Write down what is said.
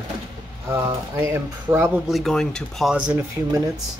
I am probably going to pause in a few minutes.